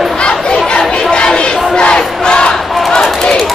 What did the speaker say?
Anticapitaliste.